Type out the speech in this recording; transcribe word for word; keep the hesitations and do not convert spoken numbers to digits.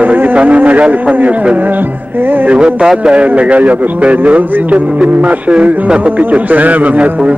Ήταν μεγάλη φωνή ο Στέλιος. Εγώ πάντα έλεγα για το Στέλιο και θυμάσαι, στα έχω πει και σένα σε μια εκπομπή.